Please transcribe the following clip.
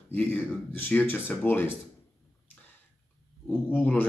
I širit će se bolest. Ugrožen.